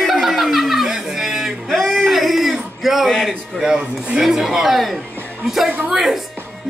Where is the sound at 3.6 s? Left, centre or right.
Centre.